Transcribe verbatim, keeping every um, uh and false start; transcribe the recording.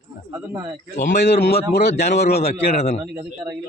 ಅದನ್ನ ಒಂಬೈನೂರ ಮೂವತ್ತ್ಮೂರು ಜಾನುವಾರುಗಳು ಅದಾವ, ಕೇಳ್ರಿ ಅದನ್ನ. ನನಗೆ ಅಧಿಕಾರ ಇಲ್ಲ.